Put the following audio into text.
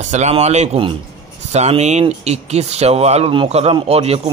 अस्सलाम वालेकुम सामीन, 21 शव्वालुल मुकर्रम और यकुम।